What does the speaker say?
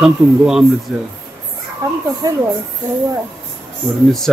خامته من جوه عامل إزاي؟ خامته حلوة بس هو وريني السعر.